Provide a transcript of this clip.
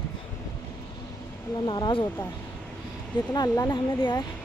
अल्लाह नाराज़ होता है। जितना अल्लाह ने हमें दिया है।